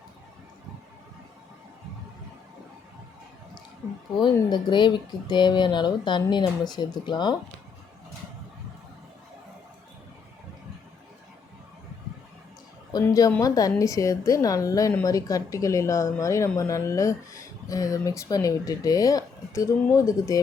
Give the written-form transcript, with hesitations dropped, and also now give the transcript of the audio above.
இப்போது இந்த கிரேவிக்கு தேவையான அளவு தண்ணி நம்ம சேர்த்துக்கலாம். கொஞ்சமாக தண்ணி சேர்த்து நல்லா இந்த மாதிரி கட்டிகள் இல்லாத மாதிரி நம்ம நல்லா இதை மிக்ஸ் பண்ணி விட்டுட்டு திரும்பவும் இதுக்கு.